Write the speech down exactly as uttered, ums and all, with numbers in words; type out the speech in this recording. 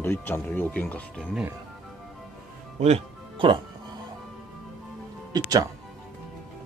といっちゃんとよう喧嘩してんね。おいで、こら。いっちゃん。